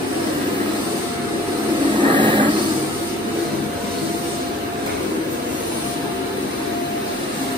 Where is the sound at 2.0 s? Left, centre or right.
Centre.